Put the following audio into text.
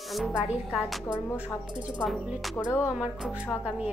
আমি বাড়ির কাজকর্ম সব কিছু কমপ্লিট করেও আমার খুব শখ আমি।